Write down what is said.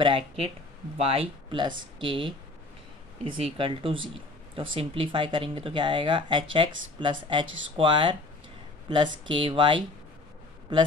Bracket y plus k is equal to 0। तो simplify करेंगे तो क्या आएगा, h x plus h square plus k y plus।